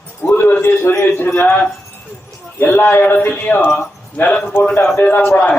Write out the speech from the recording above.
ஊதுவத்தியை சொல்லி வச்சிருங்க. எல்லா இடத்துலயும் விளக்கு போட்டுட்டு அப்படியே தான் போறாங்க.